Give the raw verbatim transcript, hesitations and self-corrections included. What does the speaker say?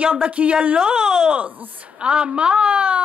Yandaki yelloz. Aman.